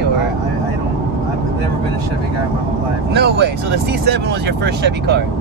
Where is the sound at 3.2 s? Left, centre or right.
Right.